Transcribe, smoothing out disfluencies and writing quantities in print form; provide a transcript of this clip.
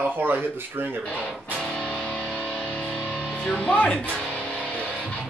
How hard I hit the string every time. With your mind. Yeah.